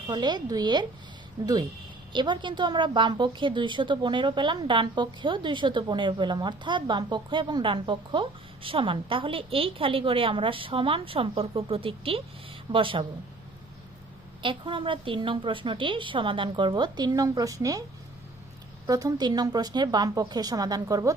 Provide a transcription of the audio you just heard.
ফলে 2-এর 2। এবার কিন্তু আমরা বাম পক্ষে 215 পেলাম, ডান পক্ষেও 215 পেলাম, অর্থাৎ বাম পক্ষ এবং ডান পক্ষ সমান। তাহলে এই খালি ঘরে আমরা সমান সম্পর্ক প্রতীকটি বসাবো। এখন আমরা 3 নং প্রশ্নটি সমাধান করব। 3 নং প্রশ্নে প্রথম 3 নং প্রশ্নের বাম পক্ষের সমাধান করব।